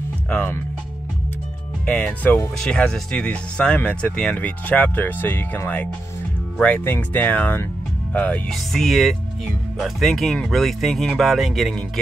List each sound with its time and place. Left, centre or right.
0.3 s speech: left
1.9 s speech: left
2.6 s speech: centre; by 5.6 s left
6.6 s speech: left
8.5 s speech: centre